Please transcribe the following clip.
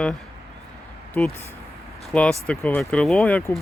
Тут пластикове крило, як у